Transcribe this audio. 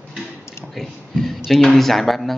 OK អញ្ចឹងយើង design បែបហ្នឹង។